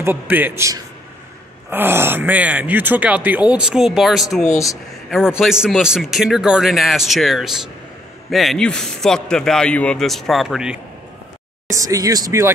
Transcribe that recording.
Of a bitch. Oh man, you took out the old school bar stools and replaced them with some kindergarten ass chairs. Man, you fucked the value of this property. It used to be like